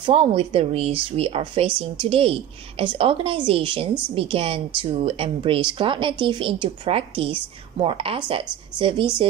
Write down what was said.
Conform with the risks we are facing today. As organizations began to embrace cloud native into practice, more assets, services,